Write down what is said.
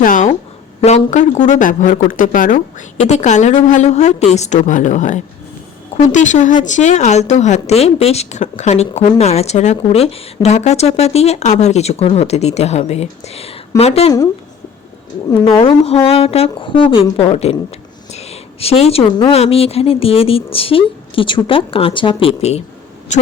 চাও লঙ্কার গুঁড়ো ব্যবহার করতে পারো, এতে কালারও ভালো হয়, টেস্টও ভালো হয়। খুন্তির সাহায্যে আলতো হাতে বেশ খানিকক্ষণ নাড়াচাড়া করে ঢাকা চাপা দিয়ে আবার কিছুক্ষণ হতে দিতে হবে। মাটন নরম হওয়াটা খুব ইম্পর্টেন্ট, সেই জন্য আমি এখানে দিয়ে দিচ্ছি কিছুটা কাঁচা পেঁপে।